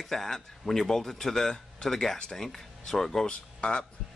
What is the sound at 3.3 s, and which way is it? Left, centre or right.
Speech, left.